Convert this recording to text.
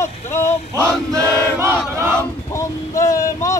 Mataram, Vande Mataram, Vande.